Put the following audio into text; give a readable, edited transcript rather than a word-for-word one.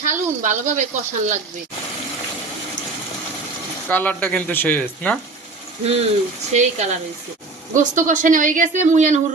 শালুন ভালোভাবে কষান লাগবে। কালারটা কিন্তু শেষ না? সেই কালার হয়েছে। গোস্ত কষানো হয়ে গেছে, মুইয়ান।